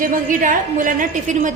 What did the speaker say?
मग ही डाळ मुलांना टिफिनमध्ये.